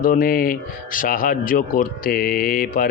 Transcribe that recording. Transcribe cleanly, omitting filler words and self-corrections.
সাহায্য করতে পারে।